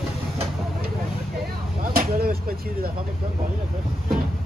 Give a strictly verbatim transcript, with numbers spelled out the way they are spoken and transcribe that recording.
جالبش کن چیزی دفعه.